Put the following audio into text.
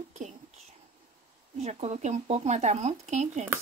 Quente. Já coloquei um pouco, mas tá muito quente, gente.